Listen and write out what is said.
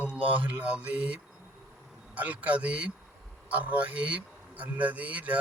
അല്ലാഹുൽ അസീം അൽ ഖദീം അർ-റഹീം അല്ലദീ.